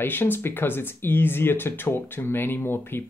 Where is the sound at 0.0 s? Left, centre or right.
Left.